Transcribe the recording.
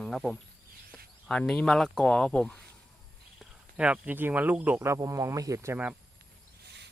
ครับผม อันนี้มะละกอครับผม ครับจริงๆมันลูกดกแล้วผมมองไม่เห็นใช่ไหมครับ